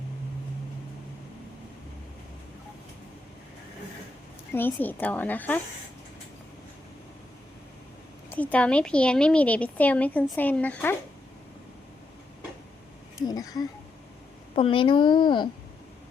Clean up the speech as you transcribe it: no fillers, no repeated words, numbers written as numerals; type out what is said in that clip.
อันนี้สีจอนะคะ สีจอไม่เพี้ยนไม่มี dead pixel ไม่ขึ้นเส้นนะคะ นี่นะคะ ปุ่มเมนู